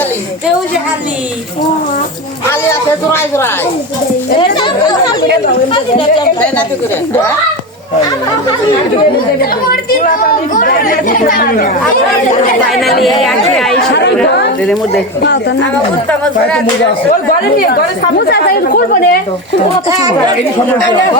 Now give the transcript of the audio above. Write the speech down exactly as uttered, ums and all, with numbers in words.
হালি আছে জোড়ায় জোড়ায়। ফাইনালি এই আখি আইসা। এর মধ্যে। খুলবো নে।